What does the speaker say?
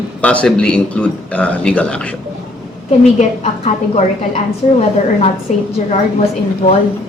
Possibly include legal action. Can we get a categorical answer whether or not St. Gerard was involved?